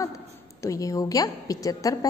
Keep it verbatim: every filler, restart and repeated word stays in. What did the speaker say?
तो ये हो गया पिचहत्तर।